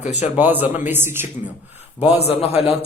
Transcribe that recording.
Arkadaşlar, bazılarına Messi çıkmıyor. Bazılarına Haaland.